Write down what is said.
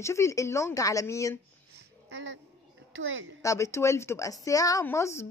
شوفي ال long على مين؟ على 12. طب ال 12 تبقى الساعة.